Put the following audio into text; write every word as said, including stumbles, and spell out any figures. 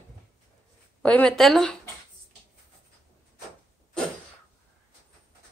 Voy a meterlo.